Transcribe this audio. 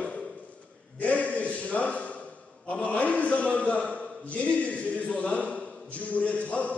Dev bir çınar ama aynı zamanda yeni bir filiz olan Cumhuriyet Halk